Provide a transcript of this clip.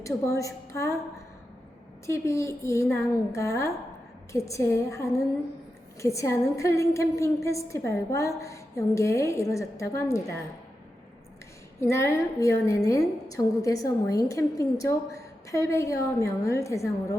유튜버 슈파 TV 이난가 개최하는 클린 캠핑 페스티벌과 연계해 이루어졌다고 합니다. 이날 위원회는 전국에서 모인 캠핑족 800여 명을 대상으로.